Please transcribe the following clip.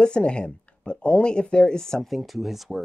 Listen to him, but only if there is something to his words.